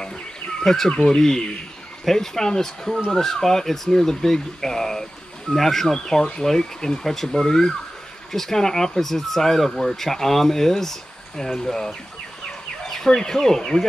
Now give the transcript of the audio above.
Phetchaburi. Paige found this cool little spot. It's near the big National Park Lake in Phetchaburi, just kind of opposite side of where Cha'am is, and it's pretty cool.